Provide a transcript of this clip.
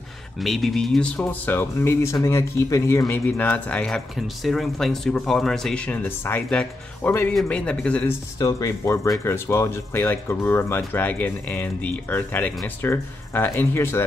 maybe be useful, so maybe something I keep in here, maybe not. I have considering playing Super Polymerization in the side deck, or maybe even main deck because it is still a great board breaker as well, and just play like Garura Mud Dragon and the Earth Ignister in here, so that